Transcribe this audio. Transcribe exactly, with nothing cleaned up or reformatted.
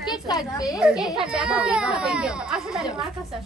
Cake কাটবে, cake কাটবে, এখন কেক খাবে। আসো দাঁড়িয়ে, মার কাছে।